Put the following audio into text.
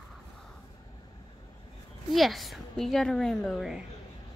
Yes, we got a rainbow rare.